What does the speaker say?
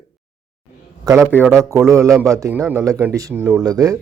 கலப்பையோட கொழு எல்லாம் பார்த்தீங்கன்னா நல்ல கண்டிஷனில் உள்ளது.